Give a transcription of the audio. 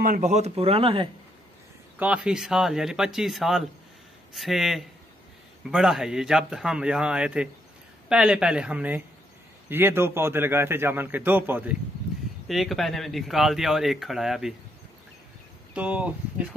जामुन बहुत पुराना है, काफ़ी साल यानी 25 साल से बड़ा है ये। जब हम यहाँ आए थे पहले पहले हमने ये दो पौधे लगाए थे, जामुन के दो पौधे, एक पहले में निकाल दिया और एक खड़ा है अभी। तो इसको।